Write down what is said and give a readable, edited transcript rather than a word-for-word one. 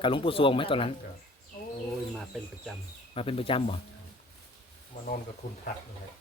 กับหลวงปู่สวงไหมตอนนั้น โอ้ยมาเป็นประจ มาเป็นประจำบ่ มานอนกับคุณทักเลย